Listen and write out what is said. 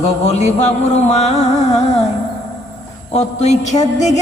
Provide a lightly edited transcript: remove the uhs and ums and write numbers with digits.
বলি বাবুর মাই, ও তুই খেত দিকে।